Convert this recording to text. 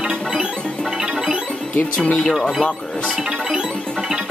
Give to me your unlockers.